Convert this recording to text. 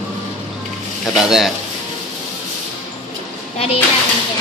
How about that? Daddy, that.